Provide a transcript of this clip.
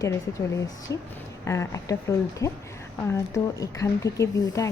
টেরেসে চলে এসেছি, একটা ফ্লোর উঠে। তো এখান থেকে ভিউটা।